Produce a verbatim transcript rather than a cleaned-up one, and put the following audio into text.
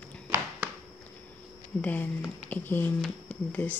Then again this.